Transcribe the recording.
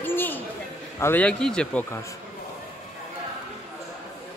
Nie idzie. Ale jak idzie, pokaż.